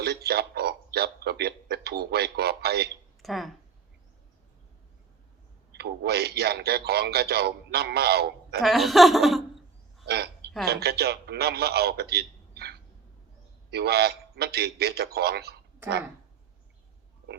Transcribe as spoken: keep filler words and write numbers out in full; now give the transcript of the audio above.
เลยจับออกจับกระเบ็ดไปผูกไว้กอไผ่ ค่ะ ผูกไว้ย่านแก่ของเขาเจ้านำมาเอา ค่ะ เออ ค่ะ คันเขาเจ้านำมาเอาก็สิที่ว่ามันถือเบ็ดเจ้าของ ค่ะ